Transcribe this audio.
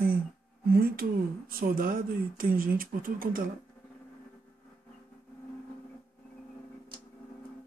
Tem muito soldado e tem gente por tudo quanto é lado.